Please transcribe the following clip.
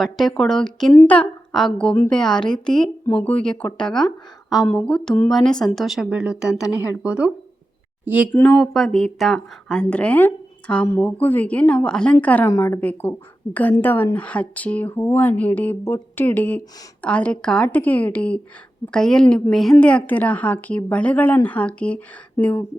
ಬಟ್ಟೆ ಕೊಡೋಕ್ಕಿಂತ ಆ ಗೊಂಬೆ ಆ ರೀತಿ ಮಗುವಿಗೆ ಕೊಟ್ಟಾಗ ಆ ಮಗು ತುಂಬಾ ಸಂತೋಷ ಬೀಳುತ್ತೆ ಅಂತಲೇ ಹೇಳ್ಬೋದು. ಯಜ್ಞೋಪವೀತ ಅಂದರೆ ಆ ಮಗುವಿಗೆ ನಾವು ಅಲಂಕಾರ ಮಾಡಬೇಕು. ಗಂಧವನ್ನು ಹಚ್ಚಿ, ಹೂವನ್ನು ಇಡಿ, ಬೊಟ್ಟಿಡಿ, ಆದರೆ ಕಾಟಿಗೆ ಇಡಿ, ಕೈಯಲ್ಲಿ ನೀವು ಮೆಹಂದಿ ಹಾಕ್ತೀರಾ ಹಾಕಿ, ಬಳೆಗಳನ್ನು ಹಾಕಿ, ನೀವು.